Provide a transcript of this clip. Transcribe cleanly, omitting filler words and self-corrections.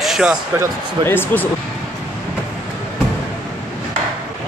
Chá, já tudo isso daqui.